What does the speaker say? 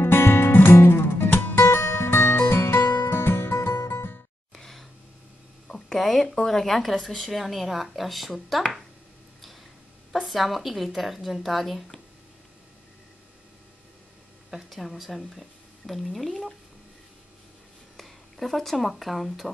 Ok, ora che anche la strisciolina nera è asciutta, passiamo i glitter argentati. Partiamo sempre dal mignolino, lo facciamo accanto.